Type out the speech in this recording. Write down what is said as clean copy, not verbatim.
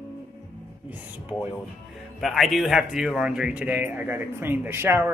You spoiled. But I do have to do laundry today. I gotta clean the shower.